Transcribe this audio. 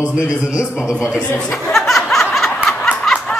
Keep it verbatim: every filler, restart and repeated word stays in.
Those niggas in this motherfucker.